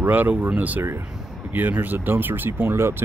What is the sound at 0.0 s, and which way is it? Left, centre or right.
Speech, right.